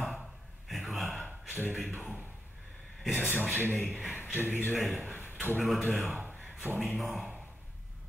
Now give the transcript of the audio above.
Et quoi, je tenais plus debout. Et ça s'est enchaîné. Gêne visuelle, trouble moteur, fourmillement.